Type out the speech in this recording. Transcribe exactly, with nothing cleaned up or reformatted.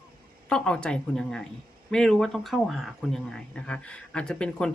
ต้องเอาใจคุณยังไง ไม่รู้ว่าต้องเข้าหาคุณยังไงนะคะ อาจจะเป็นคน